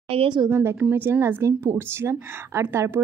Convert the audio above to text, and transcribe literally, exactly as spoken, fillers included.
Guys, welcome back to my channel. আজকে আমি পড়ছিলাম আর তারপর।